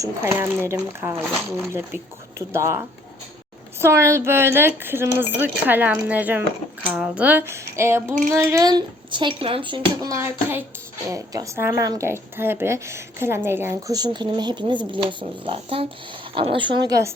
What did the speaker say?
Kalemlerim kaldı burada bir kutuda. Sonra böyle kırmızı kalemlerim kaldı. Bunların çekmiyorum çünkü bunlar pek göstermem gerek tabi. Kalem değil yani, kurşun kalemi hepiniz biliyorsunuz zaten. Ama şunu göster.